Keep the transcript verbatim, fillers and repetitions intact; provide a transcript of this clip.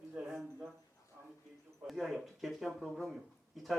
Biz elhamdülillah Ahmet Bey çok fazla yaptık. Ketken programı yok. İthal.